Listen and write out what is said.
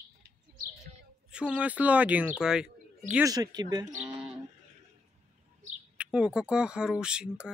Чё, моя сладенькая, держит тебя? Ой, какая хорошенькая.